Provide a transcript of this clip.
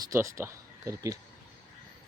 मस्त असता करपील.